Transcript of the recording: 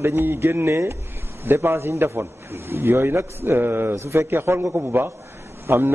Dañuy génnee dépenses yi ñu defoon. Yooyu nag, su fekkee xool nga ko bu baax, am na.